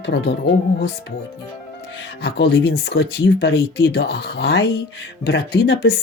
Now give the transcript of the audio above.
Про дорогу Господню. А коли він схотів перейти до Ахаї, брати написали.